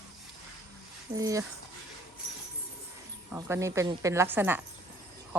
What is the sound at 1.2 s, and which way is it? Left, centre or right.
Speech, centre.